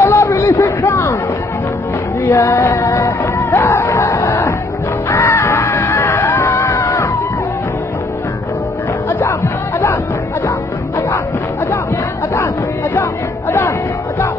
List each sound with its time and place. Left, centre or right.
0.0 s a sound: left
2.2 s music: left
9.2 s music: left
12.9 s music: left